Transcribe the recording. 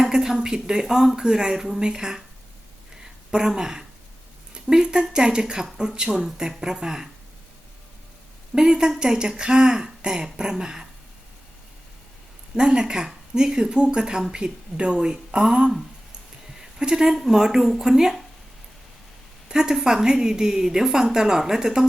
กระทำผิดโดยอ้อมคืออะไรรู้ไหมคะ ประมาท ไม่ได้ตั้งใจจะขับรถชนแต่ประมาท ไม่ได้ตั้งใจจะฆ่าแต่ประมาท นั่นแหละค่ะ นี่คือผู้กระทำผิดโดยอ้อม เพราะฉะนั้นหมอดูคนเนี้ย ถ้าจะฟังให้ดีๆ เดี๋ยวฟังตลอดแล้วจะต้อง